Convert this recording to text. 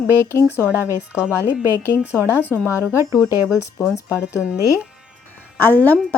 Baking soda వేసుకోవాలి. Baking soda సుమారుగా 2 table spoons పడుతుంది. అల్లం,